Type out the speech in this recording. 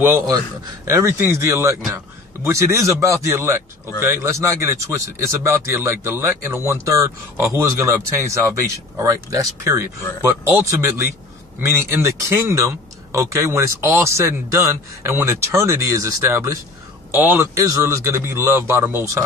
Well, everything's the elect now, which it is about the elect, okay? Right. Let's not get it twisted. It's about the elect. The elect and the 1/3 are who is going to obtain salvation, all right? That's period. Right. But ultimately, meaning in the kingdom, okay, when it's all said and done and when eternity is established, all of Israel is going to be loved by the Most High.